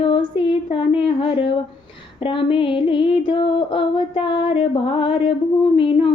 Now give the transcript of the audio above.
સીતાને હરવા. રામે લીધો અવતાર, ભાર ભૂમિનો.